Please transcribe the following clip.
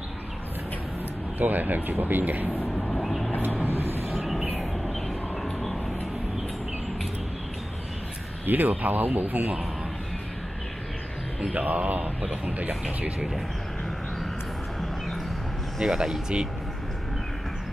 都係向住嗰邊嘅。咦？呢個炮口冇封喎，封咗，不過封得入咗少少啫。呢個第二支。